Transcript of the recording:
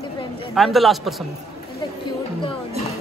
I'm the last person. ఎంత క్యూట్గా ఉంది.